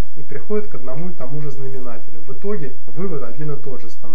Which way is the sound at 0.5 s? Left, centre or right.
Centre.